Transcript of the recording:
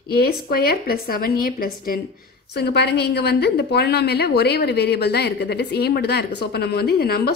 A square plus 7a plus 10. So இங்கே பாருங்க, இங்கே வந்து இந்த பாலினாமியலில் ஒரே ஒரு வேரியபிள் தான் இருக்குது, that is ஏ மட்டும் தான் இருக்குது. ஸோ அப்போ நம்ம வந்து இந்த நம்பர்